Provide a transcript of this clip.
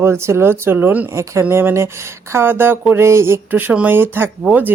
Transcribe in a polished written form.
বলছিল চলুন এখানে মানে খাওয়া দাওয়া করে একটু সময়ই থাকবো।